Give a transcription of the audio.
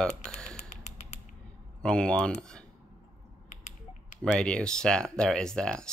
Wrong one. Radio set. There it is there.